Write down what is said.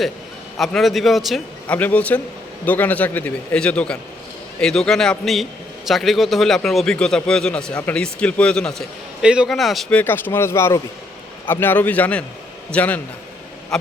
আপনারা দিবে হচ্ছে, আপনি বলছেন দোকানে চাকরি দিবে, এই যে দোকান, এই দোকানে আপনি চাকরি করতে হলে আপনার অভিজ্ঞতা প্রয়োজন আছে, আপনার স্কিল প্রয়োজন আছে। এই দোকানে আসবে কাস্টমার, আসবে আরবি, আপনি আরবি জানেন? জানেন না।